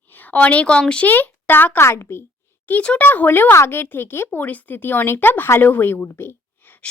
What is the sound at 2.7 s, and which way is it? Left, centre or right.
A woman's voice, centre.